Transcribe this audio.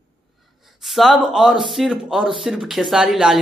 सब और सिर्फ और सिर्फ खेसारी Lal.